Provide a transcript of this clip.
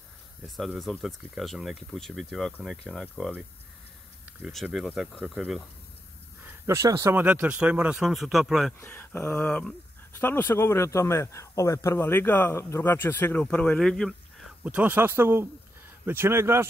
E sad rezultatski, kažem, neki put će biti ovako, neki onako, ali juče je bilo tako kako je bilo. Još jedan samo detalj, stojimo na suncu, toplo je. Stalno se govori o tome, ovo je prva liga, drugačije se igra u prvoj ligi. U tvom sastavu većina igrača